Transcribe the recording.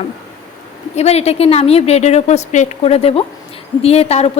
এবার এটাকে নামিয়ে ব্রেডের ওপর স্প্রেড করে দেব, দিয়ে তার উপর।